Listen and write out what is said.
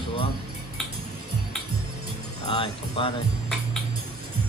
Xuống. Rồi, thông qua đây.